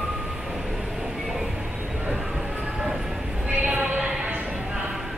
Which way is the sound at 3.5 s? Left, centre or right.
Right.